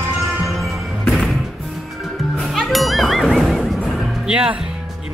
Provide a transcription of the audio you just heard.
Aduh. Ya.